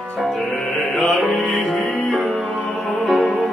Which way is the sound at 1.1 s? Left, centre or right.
Centre.